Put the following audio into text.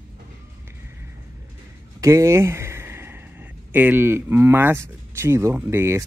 Que el más chido de